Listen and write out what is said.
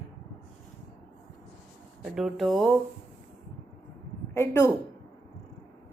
എഡൂട്ടോ, എഡു.